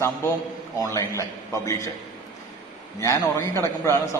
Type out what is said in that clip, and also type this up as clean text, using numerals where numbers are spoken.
സംഭവം ഓൺലൈനിലായി, പബ്ലിഷായി. ഞാൻ ഉറങ്ങിക്കിടക്കുമ്പോഴാണ്.